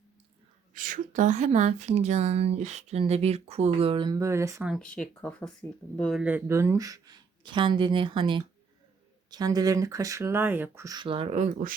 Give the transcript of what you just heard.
Şurada hemen fincanın üstünde bir kuğu gördüm. Böyle sanki şey kafası böyle dönmüş. Kendini hani kendilerini kaşırlar ya kuşlar. Öyle o.